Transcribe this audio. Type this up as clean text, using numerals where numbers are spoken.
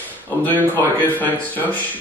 I'm doing quite good, thanks, Josh.